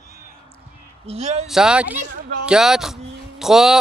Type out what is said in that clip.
5, 4, 3.